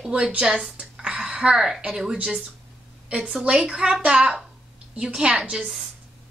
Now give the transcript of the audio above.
Would just hurt, and it would just, it's a leg cramp that you can't just